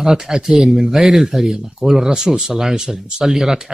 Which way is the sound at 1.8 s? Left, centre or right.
Centre.